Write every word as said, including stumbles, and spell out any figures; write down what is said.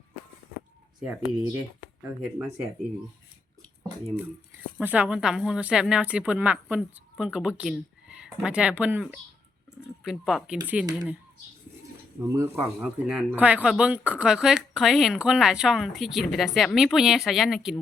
แซ่บอีหลีเด้เราเฮ็ดมาแซ่บอีหลี นี่หม่ มื้อเช้าเพิ่นตำบักหุ่งแซ่บแนวที่เพิ่นมักเพิ่นเพิ่นก็บ่กินหมายถึงเพิ่น เป็นปอบกินซี้นอยู่นี่ ำมามือกล้องเอาคือนั่นมา ข้อยข้อยเบิ่งข้อยเคยข้อยเห็นคนหลายช่องที่กินเป็นตาแซ่บมีผู้ใหญ่สายัณน่ะกิน